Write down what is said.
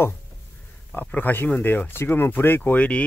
앞으로 가시면 돼요. 지금은 브레이크 오일이